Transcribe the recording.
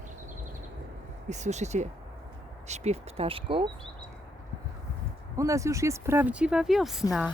I słyszycie śpiew ptaszków? U nas już jest prawdziwa wiosna.